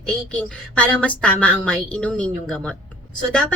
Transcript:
Taking para mas tama ang maiinom ninyong gamot. So, dapat